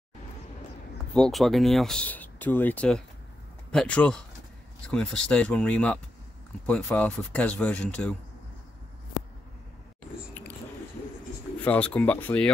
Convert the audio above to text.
Volkswagen EOS 2 litre petrol. It's coming for stage 1 remap and 0.5 with KESS version 2. Files come back for the.